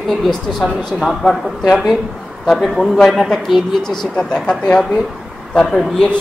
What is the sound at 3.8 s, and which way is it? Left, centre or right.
Speech, centre.